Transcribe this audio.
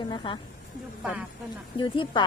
ไหมคะ อยู่ปากเพิ่นอ่ะ อยู่ที่ปาก